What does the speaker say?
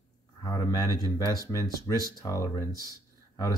How to manage investments, risk tolerance, how to